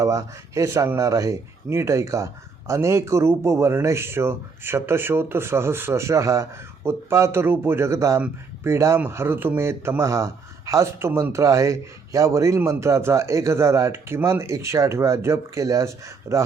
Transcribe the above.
हे सांगणार आहे, नीट ऐका. अनेक रूप वर्णश्च शतशोत सहस्रशः उत्पातरूप जगताम पीडाम हरतु मे तमः. हाच तो मंत्र आहे. ह्यावरील मंत्राचा 1008 किमान 108 वेळा जप केल्यास.